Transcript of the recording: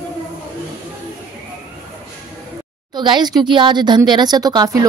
तो गाइज़ क्योंकि आज धनतेरस है तो काफ़ी लोग।